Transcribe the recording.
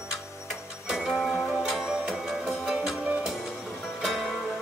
(no speech)